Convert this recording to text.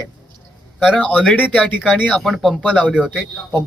कारण ऑलरेडी त्या ठिकाणी आपण पंप लावले होते. पंप.